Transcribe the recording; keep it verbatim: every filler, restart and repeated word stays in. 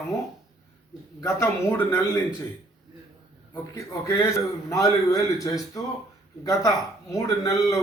గత మూడు నెలల నుంచి ఒకే ఒకే నాలుగు వేలు చేస్తూ గత మూడు నెలలు.